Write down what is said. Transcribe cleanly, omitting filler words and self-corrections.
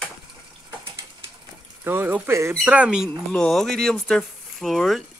Então, pra mim, logo iríamos ter flor